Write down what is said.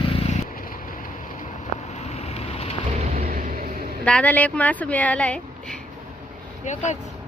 दादाला एक मास मिळालाय. एकच.